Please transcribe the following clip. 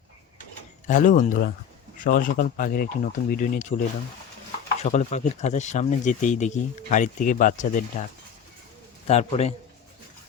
Hello বন্ধুরা, সকাল সকাল পাখির একটি নতুন ভিডিও নিয়ে চলে এলাম। সকালে পাখির খাঁচার সামনে যেতেই দেখি হাড়ির থেকে বাচ্চাদের ডাক। তারপরে।